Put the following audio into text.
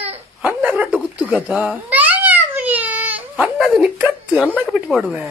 ಅಣ್ಣಗ ರಡ್ಡು ಗುತ್ತು ಕಥ. ಅಣ್ಣಗ ನಿಕ್ಕತ್ತು, ಅಣ್ಣಗ ಬಿಟ್ಟು ಮಾಡುವೆ.